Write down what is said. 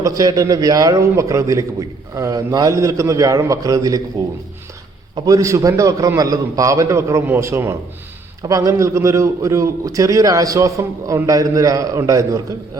തുടർച്ചയായിട്ട് തന്നെ വ്യാഴവും വക്രഗതിയിലേക്ക് പോയി. നാലിൽ നിൽക്കുന്ന വ്യാഴം വക്രഗതിയിലേക്ക് പോകുന്നു. അപ്പോൾ ഒരു ശുഭന്റെ വക്രം നല്ലതും പാപന്റെ വക്രം മോശവുമാണ്. അപ്പോൾ അങ്ങനെ നിൽക്കുന്നൊരു ചെറിയൊരു ആശ്വാസം ഉണ്ടായിരുന്നവർക്ക്